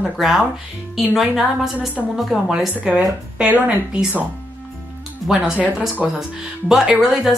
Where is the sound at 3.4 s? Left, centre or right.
Right.